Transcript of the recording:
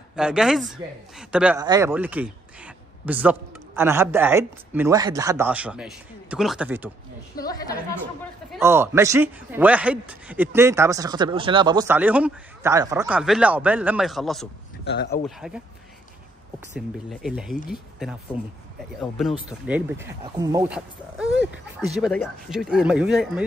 جاهز؟ طب يا إيه بقول لك إيه بالظبط، أنا هبدا أعد من 1 لحد 10. ماشي. تكونوا اختفيتوا. من 1 لحد 10 نكون اختفينا. ماشي. 1 2، تعال بس عشان خاطر ما يقولش ان أنا ببص عليهم. تعالى افرجكم على الفيلا عقبال لما يخلصوا. أول حاجة اقسم بالله اللي هيجي ده أنا هفرمه، ربنا يستر. العيال أكون مموت حد. الجيبه ضيقه، جيبه إيه؟ المايو.